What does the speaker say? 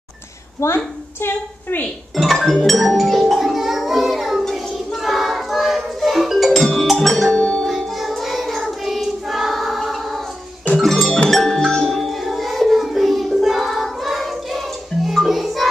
1, 2, 3. With the little green frog one day. With the little green frog. With the little green frog one day. In his